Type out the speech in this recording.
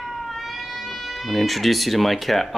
I'm gonna introduce you to my cat,